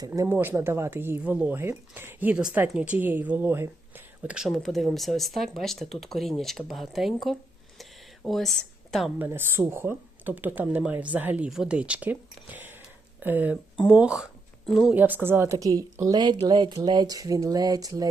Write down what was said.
Не можна давати їй вологи, їй достатньо тієї вологи. От якщо ми подивимося ось так, бачите, тут коріннячка багатенько. Ось, там в мене сухо, тобто там немає взагалі водички. Мох, ну, я б сказала, такий ледь-ледь-ледь, він ледь-ледь.